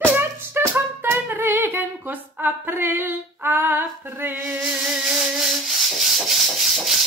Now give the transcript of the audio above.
Platsch, da kommt ein Regenguss, April, April.